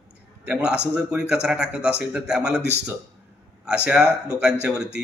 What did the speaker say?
त्यामुळे असं जर कोणी कचरा टाकत असेल तर ते आम्हाला दिसतं. अशा लोकांच्यावरती.